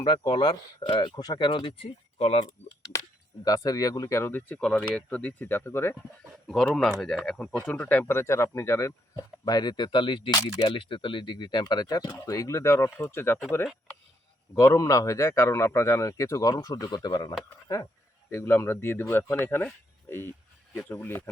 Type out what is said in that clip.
আমরা কলার খোসা কেন দিচ্ছি, কলার গাছের ইয়াগুলি কেন দিচ্ছি, কলার ইয়েটা দিচ্ছি যাতে করে গরম না হয়ে যায়। এখন প্রচণ্ড টেম্পারেচার, আপনি জানেন বাইরে 43 degree, 42-43 degree temperature. তো এগুলো দেওয়ার অর্থ হচ্ছে যাতে করে গরম না হয়ে যায়, কারণ আপনারা জানেন কেঁচো গরম সহ্য করতে পারে না। হ্যাঁ, এগুলো আমরা দিয়ে দেবো এখন এখানে, এই কেঁচোগুলি এখানে।